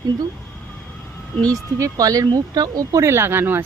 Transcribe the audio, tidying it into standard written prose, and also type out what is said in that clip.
কিন্তু নিচ থেকে কলের মুখটা ওপরে লাগানো আছে।